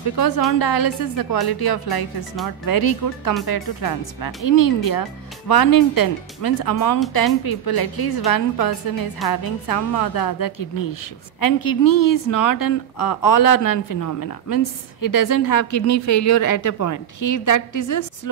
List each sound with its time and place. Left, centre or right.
0.1 s a woman's voice: left